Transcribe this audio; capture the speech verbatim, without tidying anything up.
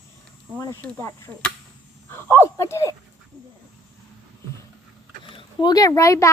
I want to shoot that tree. Oh, I did it! We'll get right back.